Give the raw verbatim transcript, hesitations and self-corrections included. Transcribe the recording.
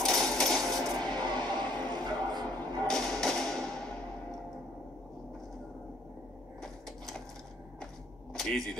Easy.